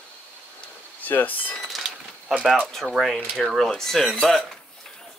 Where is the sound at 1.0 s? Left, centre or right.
Left.